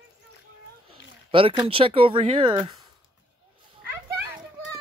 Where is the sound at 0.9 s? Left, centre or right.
Centre.